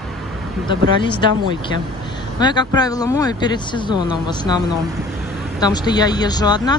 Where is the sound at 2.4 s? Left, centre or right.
Centre.